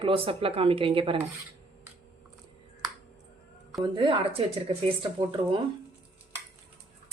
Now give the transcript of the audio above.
க்ளோஸ்அப்பில் காமிக்கிறேன். இங்கே பாருங்கள், வந்து அரைச்சி வச்சுருக்க பேஸ்ட்டை போட்டுருவோம்.